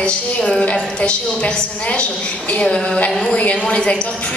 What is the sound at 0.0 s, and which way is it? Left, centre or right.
A woman's voice, left.